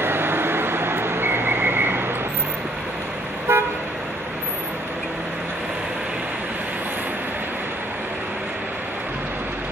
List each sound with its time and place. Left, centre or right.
0.0 s vehicle: right
3.5 s toot: right